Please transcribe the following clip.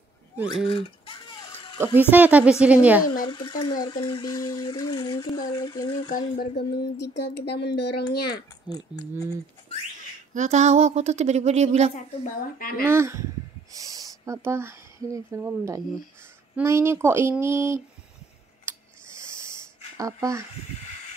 Kok bisa ya tapi Silin ya? Ini, mari kita melarikan diri. Mungkin toilet ini akan bergeming jika kita mendorongnya. Gak tahu aku tuh tiba-tiba dia bilang satu bawah tanah. Mah, apa ini kok bentar ini. Ma, ini kok ini apa?